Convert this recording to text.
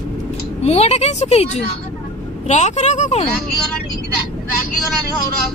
ମୁହଁଟା କାଇଁ ଶୁଖେଇଛୁ? ରଖ ରଖ କଣ? ରାଗିଗଲାଣି, ରାଗିଗଲାଣି। ହଉ ରଖ।